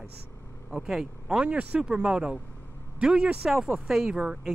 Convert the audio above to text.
Okay, on your supermoto, do yourself a favor and